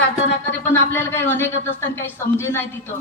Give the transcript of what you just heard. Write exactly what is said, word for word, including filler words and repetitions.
प्रार्थना करे, पण आपल्याला काही अनेकत असताना काही समजे नाही तिथं.